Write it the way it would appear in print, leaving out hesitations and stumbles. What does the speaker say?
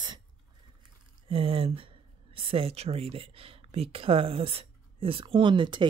And saturate it because it's on the tape.